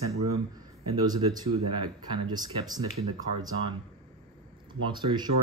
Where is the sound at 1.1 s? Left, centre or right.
Centre.